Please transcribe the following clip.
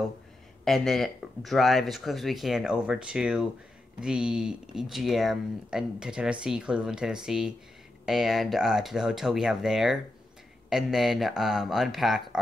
And then drive as quick as we can over to the EGM and to Tennessee, Cleveland, Tennessee, and to the hotel we have there, and then unpack.